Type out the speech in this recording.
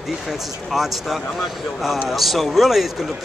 Defense is odd stuff. So really it's going to